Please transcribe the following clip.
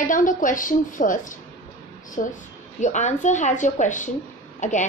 Write down the question first. So your answer has your question again.